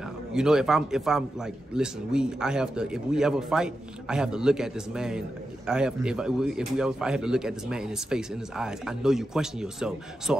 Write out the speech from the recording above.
You know, if I'm like, listen, I have to, if we ever fight, I have to look at this man. If we ever fight, I have to look at this man in his face, in his eyes. I know you question yourself. So.